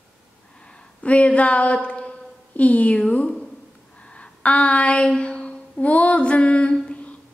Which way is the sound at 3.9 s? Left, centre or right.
Left.